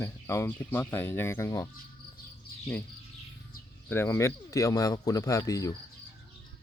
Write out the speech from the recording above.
เอา peat moss ใส่ยังไงก็งอก นี่ แสดงว่าเม็ดที่เอามาก็คุณภาพดีอยู่